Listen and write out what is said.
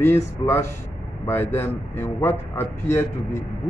Being splashed by them in what appeared to be.